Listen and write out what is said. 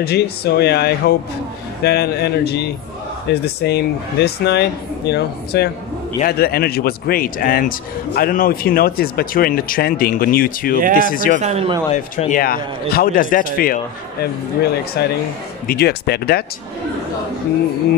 So yeah, I hope that energy is the same this night. So yeah. Yeah, the energy was great, and I don't know if you noticed, but you're in the trending on YouTube. this is Yeah, first your time in my life trending. Yeah. How does that feel? Really exciting. Did you expect that?